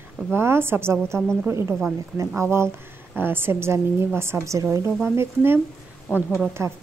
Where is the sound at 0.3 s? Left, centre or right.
Right.